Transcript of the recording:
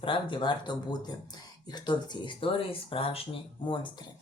Справді варто бути, і хто в цій історії справжні монстри.